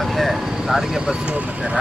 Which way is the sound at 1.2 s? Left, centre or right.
Right.